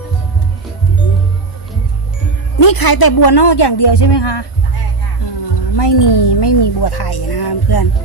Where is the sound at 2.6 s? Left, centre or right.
Left.